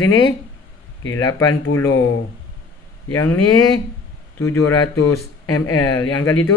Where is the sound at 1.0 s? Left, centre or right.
Left.